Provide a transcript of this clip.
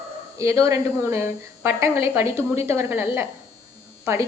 ஏதோ 2-3 பட்டங்களை படித்து முடித்தவர்கள் அல்ல.